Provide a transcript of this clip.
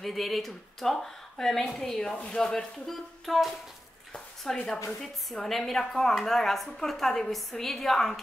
Vedere tutto. Ovviamente io ho già aperto tutto, solita protezione. Mi raccomando raga, supportate questo video anche.